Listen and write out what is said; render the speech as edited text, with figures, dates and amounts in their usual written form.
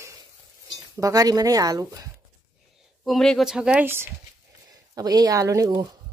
बगारीमा नै आलु उम्रेको छ गाइस। अब यही आलु नै।